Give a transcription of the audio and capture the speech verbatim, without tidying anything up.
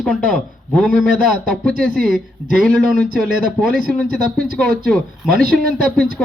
తప్పించుకుంటావు. భూమి మీద తప్పు చేసి జైలులో నుంచో లేదా పోలీసుల నుంచి తప్పించుకోవచ్చు, మనుషుల నుంచి తప్పించుకో.